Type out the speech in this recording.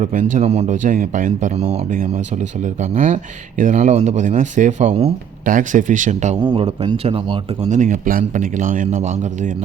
Pension அமௌண்ட்டை வச்சு நீங்கள் பயன்பெறணும் அப்படிங்கிற மாதிரி சொல்லியிருக்காங்க. இதனால் வந்து பார்த்திங்கன்னா சேஃபாகவும் டேக்ஸ் எஃபிஷியண்ட்டாகவும் உங்களோட பென்ஷன் அமௌண்ட்டுக்கு வந்து நீங்கள் பிளான் பண்ணிக்கலாம். என்ன வாங்குறது, என்ன.